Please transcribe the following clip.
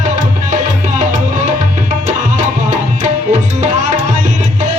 உன்னையும் நானும். ஆமா உசுராயிருக்கே.